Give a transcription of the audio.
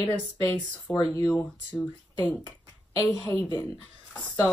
Creative space for you to think, a haven. So.